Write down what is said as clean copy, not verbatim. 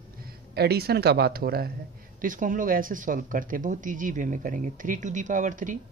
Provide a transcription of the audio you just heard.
Addition का बात हो रहा है तो इसको हम लोग ऐसे सॉल्व करते हैं, बहुत ईजी वे में करेंगे। 3 to the power 3।